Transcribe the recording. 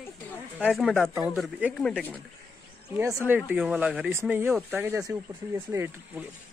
एक मिनट आता हूँ उधर भी, एक मिनट एक मिनट। ये स्लेटियों वाला घर, इसमें ये होता है कि जैसे ऊपर से ये स्लेट।